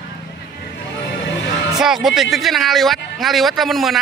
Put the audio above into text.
Sok butik tik cenah ngaliwat, ngaliwat lamun meunang.